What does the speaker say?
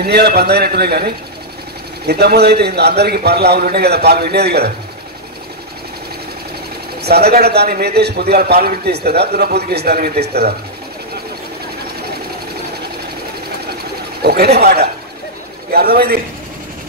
ఇండియాలో బంద్ అయినట్టున్నాయి. కానీ ఇంతకుముందు అయితే అందరికీ బర్రెలు ఆవులు ఉండే కదా, పాలు విండేది కదా. సదగడ దాన్ని మేతేసి పొద్దుగాల పాలు వింటే ఇస్తుందా, దున్నపోతుకేసి దాన్ని వింటే ఇస్తుందా? ఒకటే మాట అర్థమైంది.